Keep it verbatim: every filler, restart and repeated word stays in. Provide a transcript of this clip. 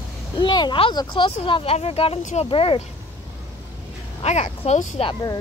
Man, that was the closest I've ever gotten to a bird. I got close to that bird.